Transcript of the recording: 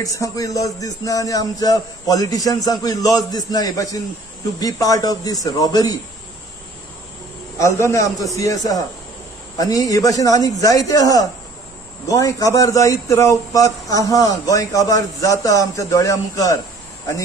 पॉलिटिक्सांकूय loss दिसना आनी आमच्या पॉलिटिशियन्सांकूय लॉस दिसना हे भाशेन to be part of this robbery. Aldona आमचो CS आहा आनी हे भाशेन आनीक जायते आहा. गोंय काबार जायत रावपाक आहा, गोंय काबार जाता आमच्या दोळ्या मुखार. आनी.